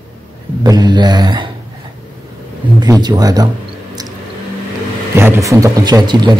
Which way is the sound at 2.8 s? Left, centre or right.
Centre.